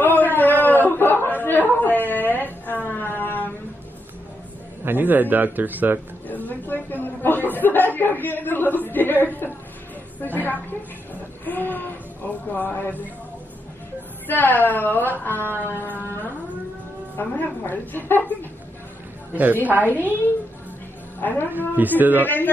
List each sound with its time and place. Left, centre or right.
0.0 s a sound: left
4.8 s speech: right
6.2 s chatter: left
10.2 s a woman's voice: left
11.4 s a sound: left
14.2 s a woman's voice: left
17.2 s a woman's voice: left
19.3 s speech: right
21.2 s a woman's voice: left
21.5 s speech: right
22.2 s a woman's voice: left